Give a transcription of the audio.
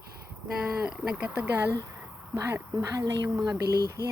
Na nagkatagal, mahal, mahal na yung mga bilihin.